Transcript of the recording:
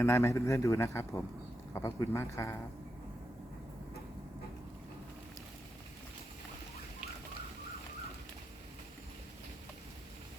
น้อยๆมาให้เพื่อนๆดูนะครับผมขอบพระคุณมากครับ